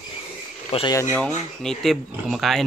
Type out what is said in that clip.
Tapos ayan yung native kumakain.